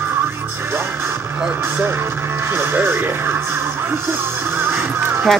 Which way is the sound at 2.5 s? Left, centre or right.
Right.